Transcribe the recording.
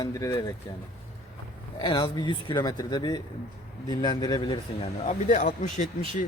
Dinlendirilerek yani. En az bir 100 kilometrede bir dinlendirebilirsin yani. Abi bir de 60-70'i.